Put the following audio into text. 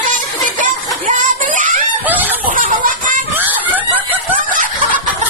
Yan! Hawakan!